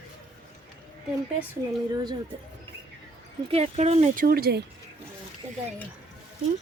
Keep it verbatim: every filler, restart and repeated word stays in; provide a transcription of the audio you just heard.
తెంపేస్తున్నాం ఈరోజు అయితే. ఇంకా ఎక్కడ ఉన్నాయి చూడు జై.